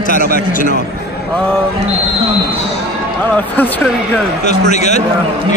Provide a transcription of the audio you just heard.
Title back to Genoa. I don't know, it feels pretty good. Feels pretty good? Yeah.